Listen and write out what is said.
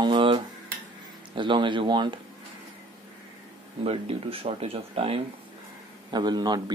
Longer, as long as you want, but due to shortage of time I will not be.